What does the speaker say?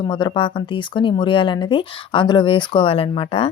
ముద్రపాకం తీసుకొని మురియాలు అనేది అందులో వేసుకోవాలన్నమాట.